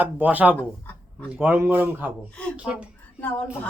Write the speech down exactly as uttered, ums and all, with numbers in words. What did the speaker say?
বসাবো, গরম গরম খাবো। না বল।